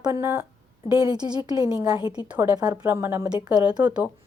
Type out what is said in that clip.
आपण डेलीची जी क्लिनिंग आहे ती थोड्याफार प्रमाणामध्ये करत होतो.